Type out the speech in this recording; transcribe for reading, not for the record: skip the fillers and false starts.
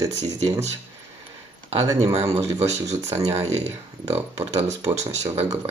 Edycji zdjęć, ale nie mają możliwości wrzucania jej do portalu społecznościowego.